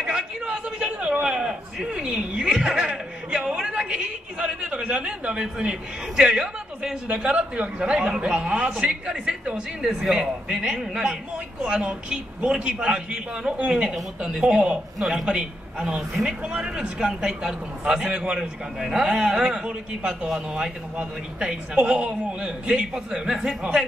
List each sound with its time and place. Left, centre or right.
0.0 s a sound: centre
2.0 s a man's voice: centre
11.6 s a man's voice: right
18.8 s a woman's voice: centre